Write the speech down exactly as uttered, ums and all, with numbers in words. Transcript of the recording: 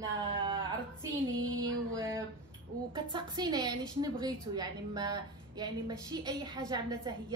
عرضتيني و... وكتسقسينا يعني شنو بغيتو، يعني ما يعني ماشي اي حاجة عملتها هي.